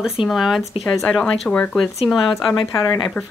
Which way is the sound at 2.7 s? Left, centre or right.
Left.